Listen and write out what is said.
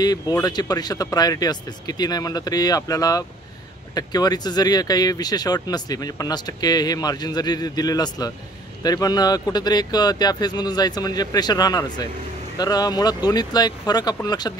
बोर्डाची परीक्षा तर प्रायोरिटी असतेच, किती नाही म्हटलं तरी आपल्याला टक्केवारीचं जरी काही विशेष अट नसली, म्हणजे 50% हे मार्जिन जरी दिलेलं असलं तरी पण कुठेतरी एक त्या फेजमधून जायचं म्हणजे प्रेशर राहणारच आहे. तर मुळात दोन्हीतला एक फरक आपण लक्षात.